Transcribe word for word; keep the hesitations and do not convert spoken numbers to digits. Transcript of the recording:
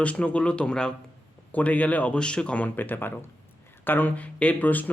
প্রশ্নগুলো তোমরা করে গেলে অবশ্যই কমন পেতে পারো, কারণ এই প্রশ্ন।